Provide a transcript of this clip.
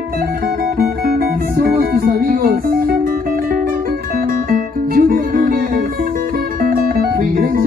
Y somos tus amigos Junior Núñez, Fidencio.